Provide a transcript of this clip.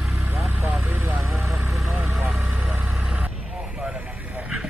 Lampaan villa ei ole noin paksua.